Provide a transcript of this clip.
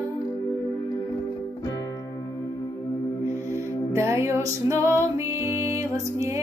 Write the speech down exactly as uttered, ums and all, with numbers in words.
Даешь вновь милость мне.